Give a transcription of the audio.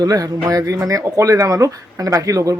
আৰু মই আজি মানে অকলে যাম আৰু মানে বাকী লগৰ।